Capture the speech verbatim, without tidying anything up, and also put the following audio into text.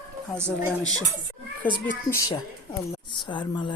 Hazırlanışı. Kız bitmiş ya. Allah sarmalar.